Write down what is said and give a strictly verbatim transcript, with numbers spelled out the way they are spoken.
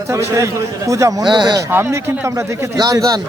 সেই পূজা মণ্ডপের সামনে কিন্তু আমরা দেখেছি।